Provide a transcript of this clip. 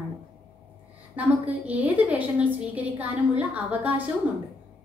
നമുക്ക് ഏത് വേഷങ്ങൾ സ്വീകരിക്കാനുമുള്ള അവകാശവുമുണ്ട്.